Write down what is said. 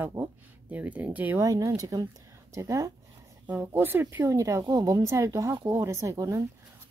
네, 여기 이제 이 아이는 지금 제가 꽃을 피우니라고 몸살도 하고 그래서 이거는.